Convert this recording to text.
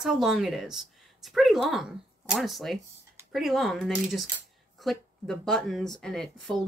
How long it is. It's pretty long, honestly. Pretty long. And then you just click the buttons and it folds.